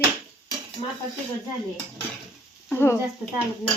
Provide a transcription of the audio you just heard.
मापा तिखट झाली. हो. जास्त चालत नाही.